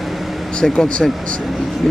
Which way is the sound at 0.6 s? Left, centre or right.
Centre.